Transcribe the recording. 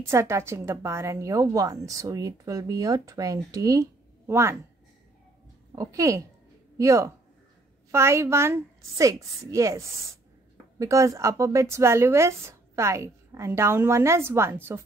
Are touching the bar and here 1, so it will be a 21. Okay, here 5 1 6, yes, because upper bit's value is 5 and down one is 1, so